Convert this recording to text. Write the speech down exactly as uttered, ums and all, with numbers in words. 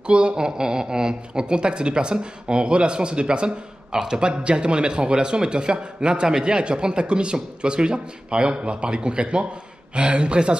en, en, en, en contact ces deux personnes, en relation ces deux personnes. Alors, tu vas pas directement les mettre en relation, mais tu vas faire l'intermédiaire et tu vas prendre ta commission. Tu vois ce que je veux dire? Par exemple, on va parler concrètement, euh, une prestation.